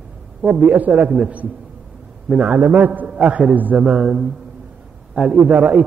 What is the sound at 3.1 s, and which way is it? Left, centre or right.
Speech, right.